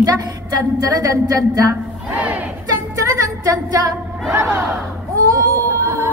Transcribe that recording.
짠짜라짠짠짜 짠짜라짠짠짜. 오.